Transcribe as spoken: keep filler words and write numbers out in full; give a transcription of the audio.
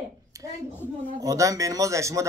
آدم بینماز شما.